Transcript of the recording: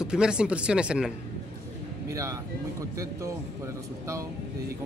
Tus primeras impresiones, Hernán. Mira, muy contento por el resultado y